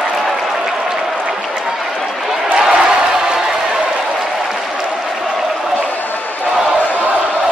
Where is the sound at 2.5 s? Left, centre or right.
Right.